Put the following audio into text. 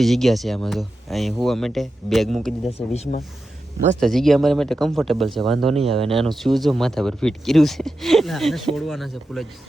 જગ્યા છે આમાં જો, અહીં હુવા માટે બેગ મૂકી દીધા છે વીસમાં. મસ્ત જગ્યા અમારા માટે કમ્ફર્ટેબલ છે, વાંધો નહીં આવે. અને આનું શૂઝ જો માથા પર ફિટ કર્યું છે. છોડવાના છે ફૂલ જ.